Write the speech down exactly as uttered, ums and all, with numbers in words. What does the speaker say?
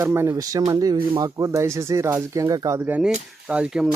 విషయం అండి ఇది మాకు. దయచేసి రాజకీయంగా కాదు కానీ రాజకీయం.